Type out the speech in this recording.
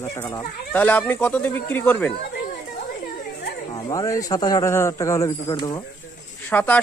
টাকা লাভ। তাহলে আপনি কততে বিক্রি করবেন? আমার এই 27-28 হাজার টাকা হলে বিক্রি করে দেবো। 27।